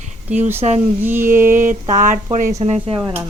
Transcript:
Tuition গিয়ে তারপরে এসে না এসে আবার রান্না।